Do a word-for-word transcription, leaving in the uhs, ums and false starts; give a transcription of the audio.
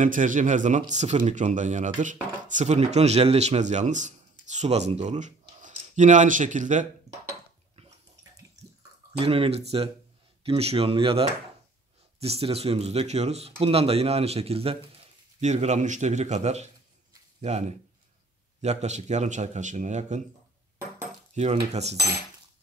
Benim tercihim her zaman sıfır mikrondan yanadır. sıfır mikron jelleşmez yalnız. Su bazında olur. Yine aynı şekilde yirmi mililitre gümüş iyonlu ya da distile suyumuzu döküyoruz. Bundan da yine aynı şekilde bir gramın üçte biri kadar, yani yaklaşık yarım çay kaşığına yakın hyaluronik asidi.